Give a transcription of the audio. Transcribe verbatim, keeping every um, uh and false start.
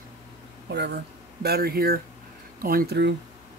Whatever. Battery here going through.